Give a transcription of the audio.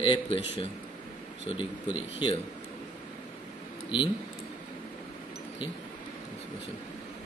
Air pressure. So they put it here. In, okay, this pressure.